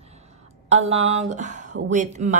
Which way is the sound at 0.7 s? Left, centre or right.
Centre.